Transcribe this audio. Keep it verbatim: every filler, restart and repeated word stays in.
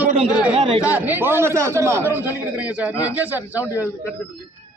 போங்க சார் சும்மா. சொல்லிக்கிட்டு இருக்கிறீங்க சார். நீங்க எங்கே சார் சவுண்ட் கேட்டுக்கிட்டு இருக்கு?